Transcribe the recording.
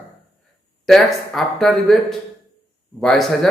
Tax after rebate 22,000।